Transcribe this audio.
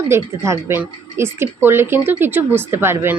দেখতে থাকবেন, স্কিপ করলে কিন্তু কিছু বুঝতে পারবেন।